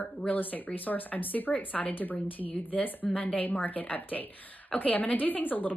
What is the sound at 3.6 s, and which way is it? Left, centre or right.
A woman's voice, left.